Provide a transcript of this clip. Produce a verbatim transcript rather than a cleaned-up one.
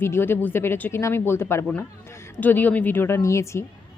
ভিডিওতে বুঝতে পেরেছো কিনা আমি বলতে পারবো না, যদিও আমি ভিডিওটা নিয়েছি।